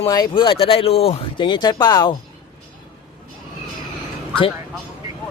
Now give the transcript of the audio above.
ไหมเพื่อจะได้รู้อย่างนี้ใช่เปล่า ใช่